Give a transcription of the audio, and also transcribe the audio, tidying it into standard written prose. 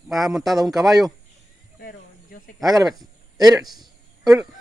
Va montada un caballo. Pero yo sé que... Hágale, pues.